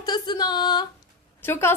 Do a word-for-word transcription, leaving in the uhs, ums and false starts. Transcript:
Ortasına. Çok az.